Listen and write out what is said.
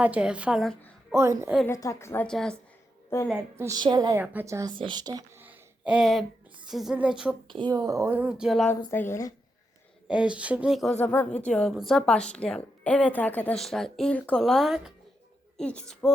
Falan oyun öyle takılacağız. Böyle bir şeyler yapacağız işte. Sizinle çok iyi oyun videolarımız da gelir. Şimdi o zaman videomuza başlayalım. Evet arkadaşlar, ilk olarak Xbox.